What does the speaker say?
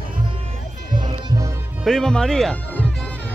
Prima María.